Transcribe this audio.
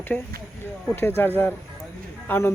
উঠে যার যার আনন্দ।